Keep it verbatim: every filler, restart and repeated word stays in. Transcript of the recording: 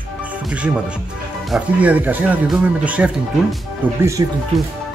του κλεισίματος. Αυτή τη διαδικασία να τη δούμε με το Sifting Tool, το B Sifting Tool.